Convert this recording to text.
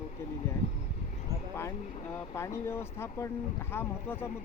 केलेली आहे. पाणी व्यवस्थापन हा महत्त्वाचा मुद्दा.